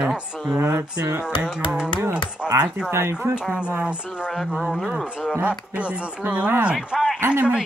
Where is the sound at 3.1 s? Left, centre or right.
Right.